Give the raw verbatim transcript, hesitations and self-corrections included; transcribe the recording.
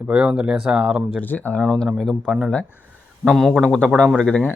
இப்போவே வந்து லேசாக ஆரம்பிச்சிருச்சு. அதனால் வந்து நம்ம எதுவும் பண்ணலை. இன்னும் மூக்கணம் குத்தப்படாமல் இருக்குதுங்க.